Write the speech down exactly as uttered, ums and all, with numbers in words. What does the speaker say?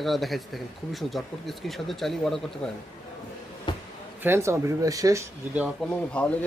দেখাচ্ছি, দেখেন খুবই সুন্দর, ঝটপট স্ক্রিনশট চালিয়ে অর্ডার করতে পারেন। ফ্রেন্ডস, আমার ভিডিওটা শেষ। যদি আমার পণ্যগুলো ভালো লেগে